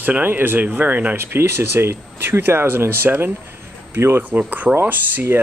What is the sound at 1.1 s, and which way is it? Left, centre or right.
Speech, right.